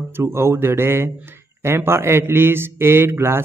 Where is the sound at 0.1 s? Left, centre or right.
Right.